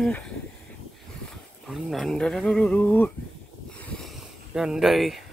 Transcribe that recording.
Dun, dun, dun, dun, dun, dun.